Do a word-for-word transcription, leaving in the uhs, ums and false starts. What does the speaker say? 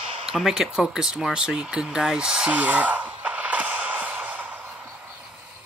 I'll make it focused more so you can guys see it.